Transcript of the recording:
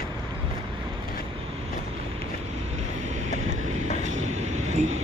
(no speech)